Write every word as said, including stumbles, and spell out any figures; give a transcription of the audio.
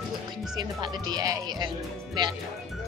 What can you see in the back, the D A, and yeah.